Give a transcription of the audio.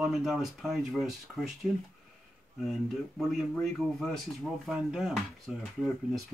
Diamond Dallas Page versus Christian, and William Regal versus Rob Van Dam. So if we open this